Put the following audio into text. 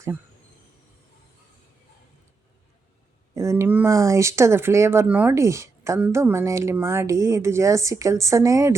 ಇದು ನಿಮ್ಮ ಇಷ್ಟದ ಫ್ಲೇವರ್ ನೋಡಿ ತಂದು ಮನೆಯಲ್ಲಿ ಮಾಡಿ. ಇದು ಜಾಸ್ತಿ ಕೆಲಸನೇ.